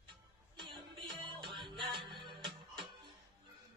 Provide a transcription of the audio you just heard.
Niambie wanani.